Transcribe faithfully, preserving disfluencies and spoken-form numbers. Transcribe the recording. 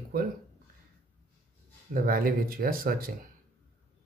Equal the value which we are searching.